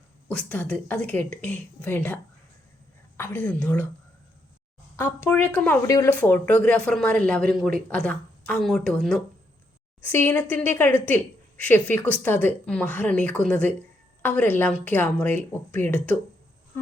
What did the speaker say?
ഉസ്താദ് അത് കേട്ട്, ഏയ് വേണ്ട, അവിടെ നിന്നോളൂ. അപ്പോഴേക്കും അവിടെയുള്ള ഫോട്ടോഗ്രാഫർമാരെല്ലാവരും കൂടി അതാ അങ്ങോട്ട് വന്നു. സീനത്തിന്റെ കഴുത്തിൽ ഷെഫീഖ് ഉസ്താദ് മഹറണിയിക്കുന്നത് അവരെല്ലാം ക്യാമറയിൽ ഒപ്പിയെടുത്തു.